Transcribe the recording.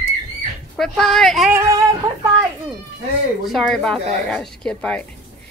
Quit fighting! Hey, hey, hey, quit fighting! Hey, what are you doing, Sorry about that, guys. Kid fight.